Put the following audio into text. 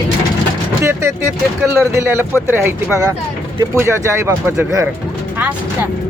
ते ते ते ते कलर दिलेलं पत्रे आहे ते बघा, ते पूजाच्या आई बापाचं घर. असं.